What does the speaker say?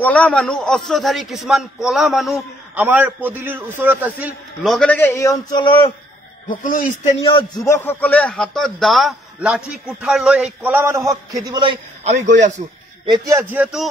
কলা মানুহ, অস্ত্ৰধাৰী কিছুমান কলা মানুহ আমাৰ পদূলিৰ ওচৰত আছিল। লগে লগে এই অঞ্চলৰ সকলো স্থানীয় যুৱকসকলে হাতত দা, লাঠি, কুঠাৰ লৈ এই কলা মানুহক খেদিবলৈ আমি গৈ আছো। এতিয়া যিহেতু।